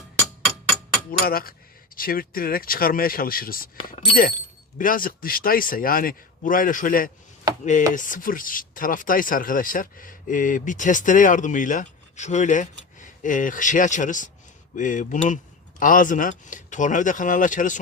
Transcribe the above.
Vurarak, çevirttirerek çıkarmaya çalışırız. Bir de birazcık dıştaysa, yani burayla şöyle sıfır taraftaysa arkadaşlar, bir testere yardımıyla şöyle şey açarız. Bunun ağzına tornavida kanalı açarız.